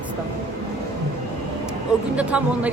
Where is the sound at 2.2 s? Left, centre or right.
Centre.